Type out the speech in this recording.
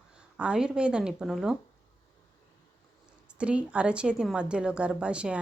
ఆయుర్వేద నిపుణులు స్త్రీ అరచేతి మధ్యలో గర్భాశయాన్ని.